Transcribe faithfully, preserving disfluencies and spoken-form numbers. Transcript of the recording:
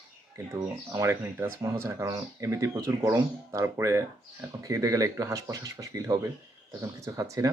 কিন্তু আমার এখন ইন্টারেস্ট মনে হচ্ছে না, কারণ এমনিতেই প্রচুর গরম, তারপরে এখন খেয়ে দিয়ে গেলে একটু হাঁসফাঁস হাঁসফাঁস ফিল হবে, তখন কিছু খাচ্ছি না।